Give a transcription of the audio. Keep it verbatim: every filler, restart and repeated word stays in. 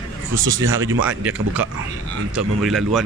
Khususnya hari Jumaat dia akan buka untuk memberi laluan.